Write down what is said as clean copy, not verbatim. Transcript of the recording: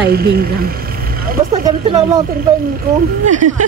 Climbing lang. Basta ganito lang mountain climbing ko.